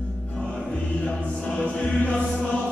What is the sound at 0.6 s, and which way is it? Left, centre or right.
Chant, left.